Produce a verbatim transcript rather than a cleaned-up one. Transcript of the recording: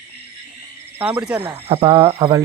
താൻ പിടിച്ചെന്നാ. അപ്പോൾ അവളുടെ.